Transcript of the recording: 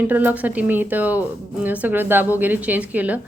इंटरलॉकसाठी मी इथं सगळं दाब वगैरे चेंज केलं.